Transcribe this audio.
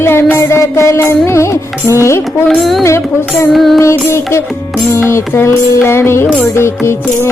నడకలన్నీ నీ పుణ్యపు సన్నిధికి నీ చల్లని ఒడికి.